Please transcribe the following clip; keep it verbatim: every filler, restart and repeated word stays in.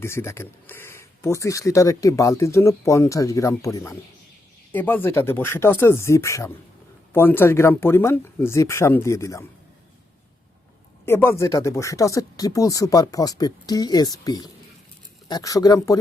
দিছি দেখেন, পঁচিশ লিটার একটি বালতির জন্য পঞ্চাশ গ্রাম পরিমাণ। এবার যেটা দেবো সেটা হচ্ছে জিপসাম, পঞ্চাশ গ্রাম পরিমাণ জিপসাম দিয়ে দিলাম। এবার যেটা দেবো সেটা হচ্ছে triple super phosphate TSP, একশো গ্রাম পরিমাণ।